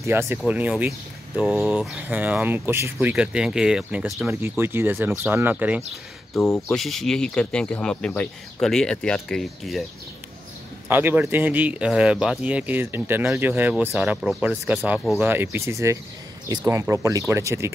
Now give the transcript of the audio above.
एहतियात से खोलनी होगी। तो हम कोशिश पूरी करते हैं कि अपने कस्टमर की कोई चीज़ ऐसा नुकसान ना करें, तो कोशिश यही करते हैं कि हम अपने भाई के लिए एहतियात की जाए। आगे बढ़ते हैं जी। बात यह है कि इंटरनल जो है वो सारा प्रॉपर इसका साफ़ होगा APC से। इसको हम प्रॉपर लिक्विड अच्छे तरीके।